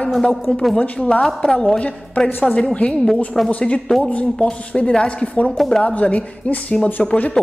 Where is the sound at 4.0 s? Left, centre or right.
Left.